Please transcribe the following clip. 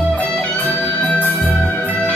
(no speech)